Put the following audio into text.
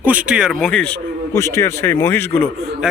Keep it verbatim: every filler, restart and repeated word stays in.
কুষ্টিয়ার মহিষ, কুষ্টিয়ার সেই মহিষগুলো।